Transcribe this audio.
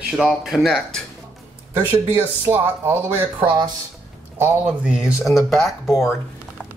Should all connect. There should be a slot all the way across all of these, and the backboard.